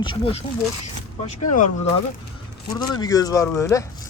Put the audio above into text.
İçi boş mu? Boş. Başka ne var burada abi? Burada da bir göz var böyle.